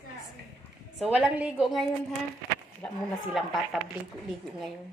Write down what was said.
So, walang ligo ngayon ha. Wala muna silang batab ligo-ligo ngayon.